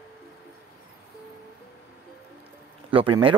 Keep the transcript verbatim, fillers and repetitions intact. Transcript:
Lo primero